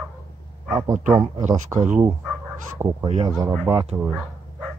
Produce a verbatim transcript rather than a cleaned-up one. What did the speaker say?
А потом расскажу, сколько я зарабатываю.